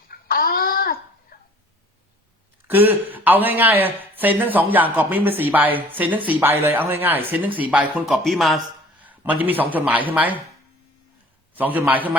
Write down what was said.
อ๋อ คือเอาง่ายๆเซ็นทั้งสองอย่างกรอบปี้เป็นสี่ใบเซ็นทั้งสี่ใบเลยเอาง่ายๆเซ็นทั้งสี่ใบคนกรอบปี้มา มันจะมีสองจดหมายใช่ไหม สองจดหมายใช่ไหม